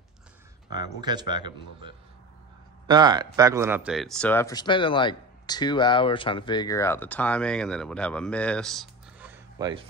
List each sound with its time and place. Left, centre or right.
0.7 s a man's voice: centre